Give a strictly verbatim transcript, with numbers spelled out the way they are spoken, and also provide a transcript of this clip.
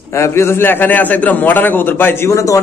প্রিয় দর্শক, এখানে আছে একদম মডার্ন কবুতর। ভাই জীবনে তো।